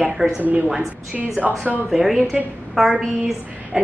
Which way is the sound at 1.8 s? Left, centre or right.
Centre.